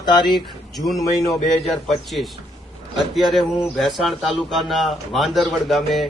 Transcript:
તારીખ જૂન મહિનો 2025. અત્યારે હું ભેસાણ તાલુકાના વાંદરવડ ગામે.